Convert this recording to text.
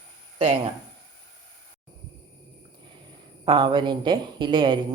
തേങ്ങ. പാവലിന്റെ ഇല അരിഞ്ഞ്.